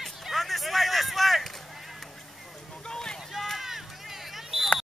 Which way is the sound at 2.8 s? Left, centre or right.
Left.